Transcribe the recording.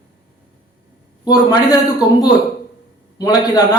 ஒரு மனிதனுக்கு கொம்பு முளைக்குதான்னா